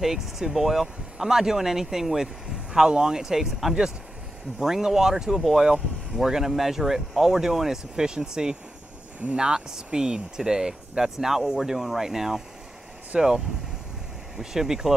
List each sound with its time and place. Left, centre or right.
0.0 s speech: centre
13.1 s speech: right
14.3 s speech: centre